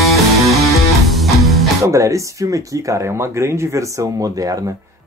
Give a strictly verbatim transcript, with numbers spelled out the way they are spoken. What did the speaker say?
Então, galera, esse filme aqui, cara, é uma grande versão moderna.